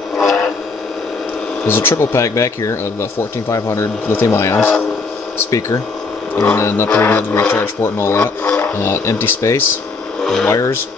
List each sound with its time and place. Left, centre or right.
0.2 s a sound: centre
1.7 s speech: left
6.4 s speech: left
6.9 s speech: centre
7.2 s speech: left
10.2 s speech: centre
10.5 s speech: left